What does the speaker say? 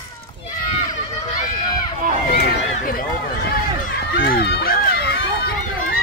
Dude.